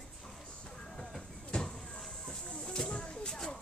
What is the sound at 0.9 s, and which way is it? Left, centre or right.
Vehicle, centre.